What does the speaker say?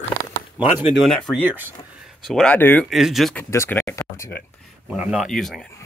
Mine's been doing that for years. So what I do is just disconnect power to it when I'm not using it.